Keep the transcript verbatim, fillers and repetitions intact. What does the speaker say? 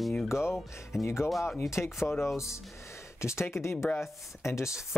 You go and you go out and you take photos, just take a deep breath and just